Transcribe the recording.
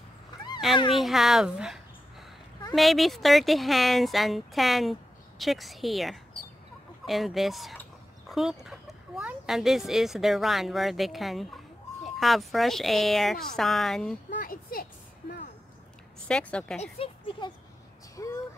And we have maybe 30 hens and 10 chicks here in this coop. And this is the run where they can have fresh air, sun. Mom, it's 6. Mom. 6? Okay. It's 6 because 2.